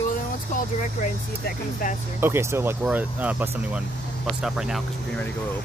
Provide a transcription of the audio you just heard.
Well, then let's call Direct Ride and see if that comes faster. Okay, so like we're at bus 71 bus stop right now because we're getting ready to go.